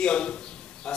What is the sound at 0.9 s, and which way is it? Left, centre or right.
Snake, centre.